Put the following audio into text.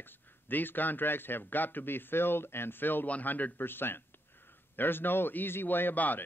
These contracts have got to be filled and filled 100%. There's no easy way about it.